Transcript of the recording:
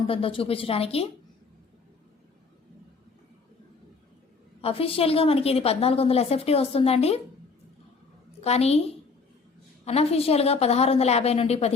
ఉంటుందో చూపించడానికి. అఫీషియల్గా మనకి ఇది 1400 SFT వస్తుందండి. కానీ అన్అఫీషియల్గా 1650 నుండి